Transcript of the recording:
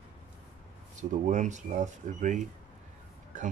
So the worms love a very